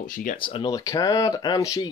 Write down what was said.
She gets another card and she